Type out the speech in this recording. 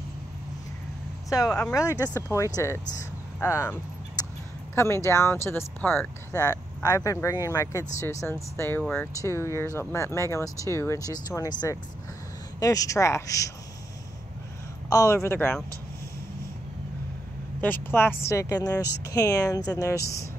So I'm really disappointed coming down to this park that I've been bringing my kids to since they were 2 years old. Megan was 2 and she's 26. There's trash all over the ground. There's plastic and there's cans and there's